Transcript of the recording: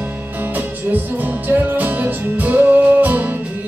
Just don't tell them that you know me.